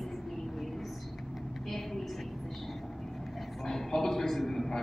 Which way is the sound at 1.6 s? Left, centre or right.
Centre.